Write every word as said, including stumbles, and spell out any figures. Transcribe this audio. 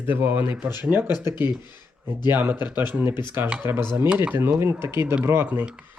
Здивований поршеньок, ось такий, діаметр точно не підскажу, треба заміряти. Ну, він такий добротний.